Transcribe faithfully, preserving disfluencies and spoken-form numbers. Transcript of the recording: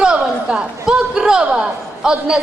Покровонька, покрова, одне.